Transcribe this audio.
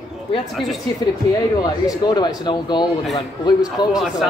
We had to give it to you for the PA, they were like, who scored? It's an own goal, and they went, well, who was closer?